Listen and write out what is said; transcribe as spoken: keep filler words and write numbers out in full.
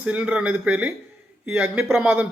Cylinder అనేది పేలి ఈ అగ్ని ప్రమాదం.